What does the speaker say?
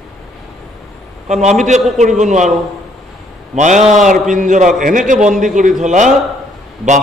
কাৰণ আমিতো একো কৰিব নোৱাৰোঁ। মায়াৰ পিঞ্জৰাত এনেকৈ বন্দী কৰি থলা।